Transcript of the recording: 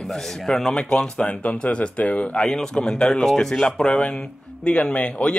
Sí, pero no me consta, entonces ahí en los comentarios los que sí la prueben, díganme, oye,